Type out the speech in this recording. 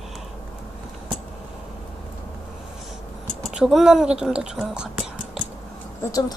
조금 넣는 게 좀 더 좋은 것 같아요. 근데 좀.